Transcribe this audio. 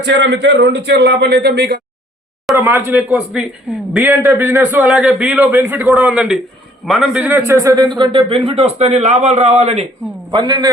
చీర అమ్మితే రెండు చీర లాభాన్ని అయితే మీకు కూడా మార్జిన్ ఎక్కువ వస్తుంది. బి అంటే బిజినెస్, అలాగే బిలో బెనిఫిట్ కూడా ఉందండి. మనం బిజినెస్ చేసేది ఎందుకంటే బెనిఫిట్ వస్తుందని, లాభాలు రావాలని. 12.